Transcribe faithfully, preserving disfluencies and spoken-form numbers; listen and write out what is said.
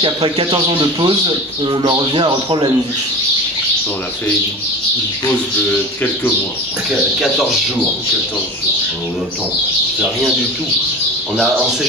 Après quatorze ans de pause, on en revient à reprendre la musique. On a fait une, une pause de quelques mois. quatorze jours. quatorze jours. Oh, attends, c'est rien du tout. On a, on s'est